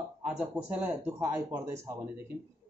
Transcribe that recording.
आज कसैलाई दुःख आइपर्दैछ भनेदेखि।